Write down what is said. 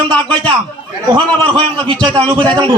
আমরা আগাইতাম, ওখানে আবার কয় আমরা পিছাইতাম, আমি কই যাইতাম।